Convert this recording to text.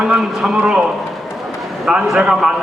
은 참으로 난 제가.